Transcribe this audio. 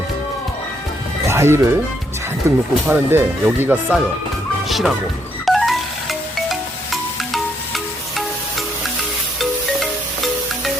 과일을 잔뜩 놓고 파는데 여기가 싸요. 실하고.